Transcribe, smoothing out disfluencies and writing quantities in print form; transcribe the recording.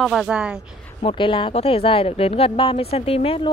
Và dài, một cái lá có thể dài được đến gần 30 cm luôn.